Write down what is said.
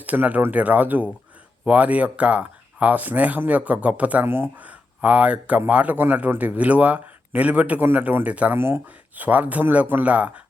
స్తున్నటువంటి రాజు వారి యొక్క ఆ స్నేహం యొక్క గొప్పతనము, ఆ యొక్క మాటకున్నటువంటి విలువ, నిలబెట్టుకున్నటువంటి తనము, స్వార్థం లేకుండా.